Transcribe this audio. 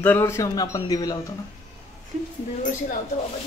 दरवर्षी मम्मी आपण दिवे लावतो ना? दरवर्षी लावतो बाबा.